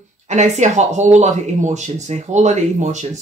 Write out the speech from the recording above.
And I see a whole lot of emotions, a whole lot of emotions.